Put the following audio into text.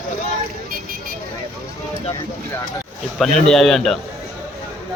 ఇది 12.50 అంట.